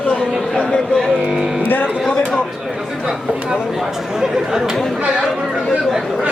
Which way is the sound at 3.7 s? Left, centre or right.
Centre.